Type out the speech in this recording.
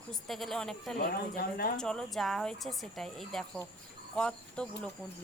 খুঁজতে গেলে অনেকটা লেট হয়ে যাবে। তো চলো যা হয়েছে সেটাই। এই দেখো কতগুলো কুঁদরি।